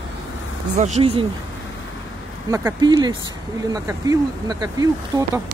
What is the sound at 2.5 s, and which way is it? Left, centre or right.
Speech, centre.